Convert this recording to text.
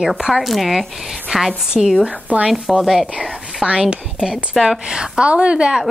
Your partner had to blindfold it, find it. So all of that.